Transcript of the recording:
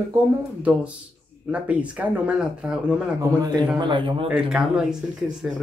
Me como dos. Una pellizcada no me la trago, no me la como entera. Yo me la El Carlos ahí es el que se